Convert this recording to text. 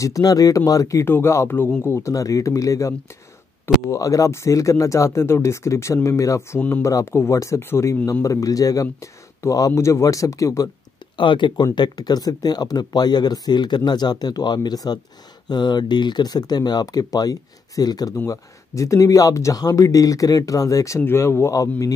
जितना rate market होगा आप लोगों को उतना रेट मिलेगा। तो अगर आप सेल करना चाहते हैं तो डिस्क्रिप्शन में मेरा फ़ोन नंबर आपको WhatsApp sorry number मिल जाएगा, तो आप मुझे व्हाट्सएप के ऊपर आके कांटेक्ट कर सकते हैं। अपने पाई अगर सेल करना चाहते हैं तो आप मेरे साथ डील कर सकते हैं, मैं आपके पाई सेल कर दूंगा। जितनी भी आप जहां भी डील करें ट्रांजैक्शन जो है वो आप मिनिमम।